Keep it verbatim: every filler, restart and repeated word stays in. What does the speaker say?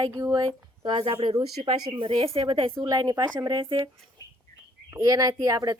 લાગ્યું હોય તો આજ આપણે ઋષિ પાશમ રહેશે, બધા સુલાઈની પાશમ રહેશે, એનાથી આપણે.